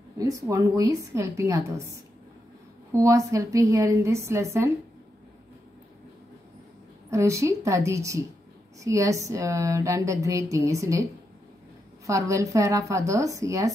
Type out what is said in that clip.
Means one who is helping others. Who was helping here in this lesson? Rishi Dadhichi. He has done the great thing, isn't it? For welfare of others, he has